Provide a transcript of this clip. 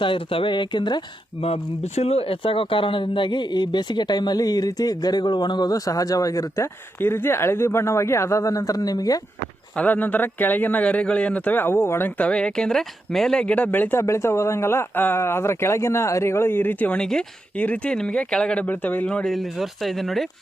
ಇರ್ತವೆ. ಏಕೆಂದರೆ ಬಿಸಿಲು ಹೆಚ್ಚಾಗೋ ಕಾರಣದಿಂದಾಗಿ ಈ ಬೇಸಿಗೆ ಟೈಮಲ್ಲಿ ಈ ರೀತಿ ಗರಿಗಳು ಒಣಗೋದು ಸಹಜವಾಗಿರುತ್ತೆ. ಈ ರೀತಿ ಹಳದಿ ಬಣ್ಣವಾಗಿ ಅದಾದ ನಂತರ ನಿಮಗೆ ಅದಾದ ನಂತರ ಕೆಳಗಿನ ಗರಿಗಳು ಏನಿರ್ತವೆ ಅವು ಒಣಗ್ತವೆ. ಏಕೆಂದರೆ ಮೇಲೆ ಗಿಡ ಬೆಳೀತಾ ಬೆಳೀತಾ ಹೋದಂಗೆಲ್ಲ ಅದರ ಕೆಳಗಿನ ಹರಿಗಳು ಈ ರೀತಿ ಒಣಗಿ ಈ ರೀತಿ ನಿಮಗೆ ಕೆಳಗಡೆ ಬೀಳ್ತವೆ. ಇಲ್ಲಿ ನೋಡಿ, ಇಲ್ಲಿ ತೋರಿಸ್ತಾ ಇದ್ದೀನಿ ನೋಡಿ.